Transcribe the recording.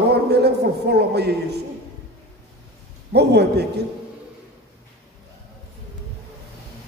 Le mea lea na folafola mai e Iesu. Maua e Petelo.